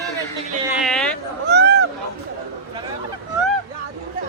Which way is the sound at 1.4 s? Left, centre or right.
Right.